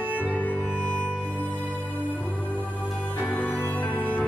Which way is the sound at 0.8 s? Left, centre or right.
Left.